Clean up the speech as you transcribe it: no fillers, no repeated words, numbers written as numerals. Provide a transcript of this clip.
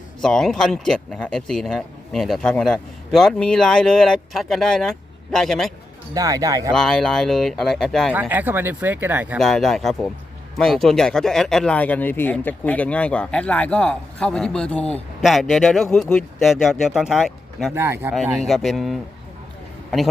2,700นะฮะ FC นะฮะเนี่ยเดี๋ยวทักมาได้พี่ออสมีไลน์เลยอะไรทักกันได้นะ ได้ใช่ไหม ได้ได้ครับ ไลน์เลยอะไร add ได้นะ add เข้ามาในเฟซก็ได้ครับ ได้ได้ครับผม ไม่ส่วนใหญ่เขาจะ add ไลน์กันเลยพี่มันจะคุยกันง่ายกว่า add ไลน์ก็เข้าไปที่เบอร์โทร ได้เดี๋ยวคุยเดี๋ยวตอนท้ายนะ ได้ครับ อันนี้ก็เป็น อันนี้เขา